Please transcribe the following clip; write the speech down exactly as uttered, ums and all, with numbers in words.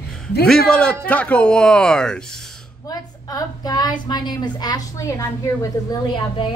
Viva la Taco Wars! What's up, guys? My name is Ashley, and I'm here with Lily Alvea.